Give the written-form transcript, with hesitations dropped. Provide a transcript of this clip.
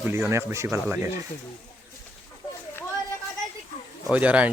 গুলি অনেক বেশি ভালো লাগে। ওই যারা।